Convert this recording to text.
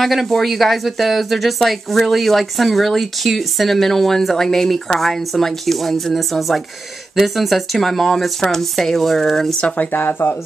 Not gonna bore you guys with those. They're just like really like some really cute sentimental ones that like made me cry, and some like cute ones. And this one's like, this one says to my mom, it's from Sailor and stuff like that. I thought it was